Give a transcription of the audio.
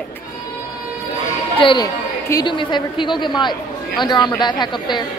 Jaden, can you do me a favor? Can you go get my Under Armour backpack up there?